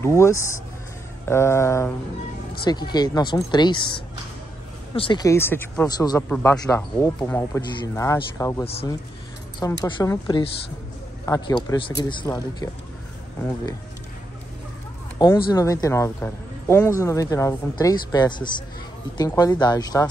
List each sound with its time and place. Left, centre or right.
0.0 s speech: centre
15.1 s speech: centre